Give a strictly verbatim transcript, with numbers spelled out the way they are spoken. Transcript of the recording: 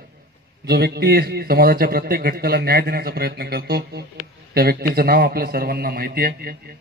जो व्यक्ती समाजाच्या प्रत्येक घटकाला न्याय देण्याचा प्रयत्न करतो, त्या व्यक्तीचं नाव आपल्या सर्वांना माहिती आहे.